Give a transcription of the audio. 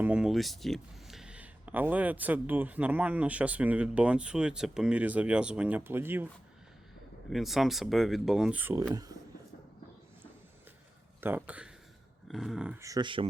Самому листі. Але це нормально, зараз він відбалансується по мірі зав'язування плодів. Він сам себе відбалансує. Так, що ще?